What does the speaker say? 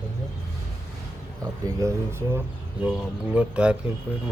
આપણી ગાડી છે. જો, બુલેટ ઢાંકી પડ્યું.